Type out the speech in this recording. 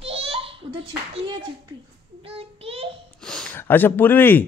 उधर छिपकली है, छिपकली। अच्छा पूर्वी।